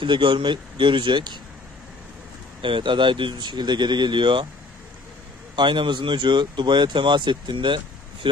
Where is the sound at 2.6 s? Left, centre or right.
Right.